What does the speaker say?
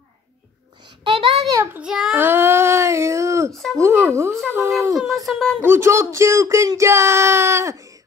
Ben de yapacağım. Ay, Sen bana yaptırmazsan ben de Bu çok çılgınca.